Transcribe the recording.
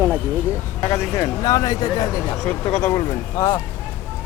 নাকি ওই যে টাকা দিচ্ছেন? না না, এটা না। সত্য কথা বলবেন। হ্যাঁ।